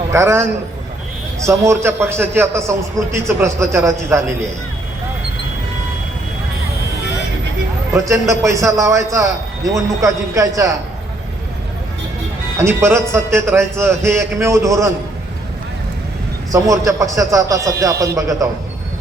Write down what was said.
कारण समोरच्या पक्षाची आता संस्कृतीच भ्रष्टाचाराची झालेली आहे. प्रचंड पैसा लावायचा, निवडणुका जिंकायच्या आणि परत सत्तेत राहायचं, हे एकमेव धोरण समोरच्या पक्षाचं आता सध्या आपण बघत आहोत.